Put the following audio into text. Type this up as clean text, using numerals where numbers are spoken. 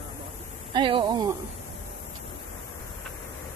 Ay, oo nga.